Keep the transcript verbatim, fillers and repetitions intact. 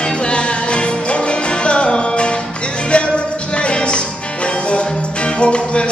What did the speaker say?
For love, is there a place for the hopeless?